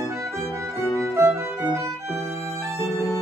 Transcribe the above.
(no speech)